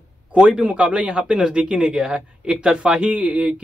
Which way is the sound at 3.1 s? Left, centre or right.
Right.